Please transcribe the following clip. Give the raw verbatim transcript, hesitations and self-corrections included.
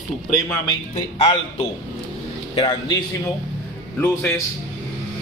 Supremamente alto, grandísimo, luces.